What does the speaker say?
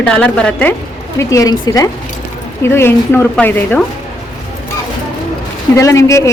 Dollar ಬರುತ್ತೆ, with earrings ಇದೆ. ಇದು ₹800 ಇದೆ ಇದು. ಇದೆಲ್ಲ ನಿಮಗೆ.